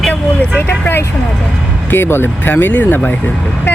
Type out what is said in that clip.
এটা বলেছে, এটা প্রায় শোনা যায়। কে বলে, ফ্যামিলির না বাইরের কেউ?